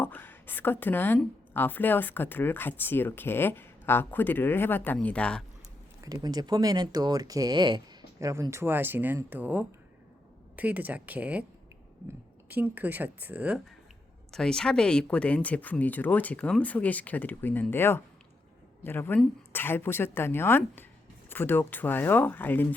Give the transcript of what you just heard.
스커트는 플레어 스커트를 같이 이렇게 코디를 해봤답니다. 그리고 이제 봄에는 또 이렇게 여러분 좋아하시는 또 트위드 자켓, 핑크 셔츠, 저희 샵에 입고된 제품 위주로 지금 소개시켜 드리고 있는데요. 여러분 잘 보셨다면 구독, 좋아요, 알림.